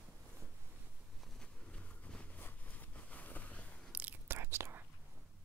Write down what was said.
Thrift store.